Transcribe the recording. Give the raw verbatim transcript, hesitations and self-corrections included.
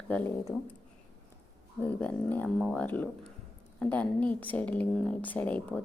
లేదు. ఇవన్నీ అమ్మవార్లు. అంటే అన్నీ ఇటు సైడ్ లింగ ఇటు సైడ్ అయిపోతే.